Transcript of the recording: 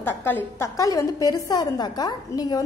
தக்காளி வந்து பெருசாக இருந்தாக்கா நீங்கள் வந்து